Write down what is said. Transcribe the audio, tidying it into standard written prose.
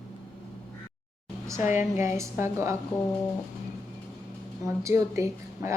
So, ayan guys, bago ako mag-duty,